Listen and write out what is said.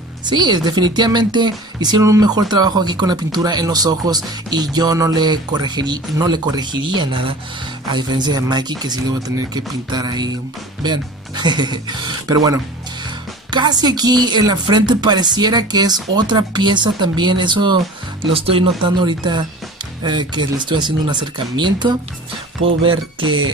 Sí, definitivamente hicieron un mejor trabajo aquí con la pintura en los ojos y yo no le corregiría nada, a diferencia de Mikey, que sí le voy a tener que pintar ahí. Vean. Pero bueno, casi aquí en la frente pareciera que es otra pieza también. Eso lo estoy notando ahorita, que le estoy haciendo un acercamiento. Puedo ver que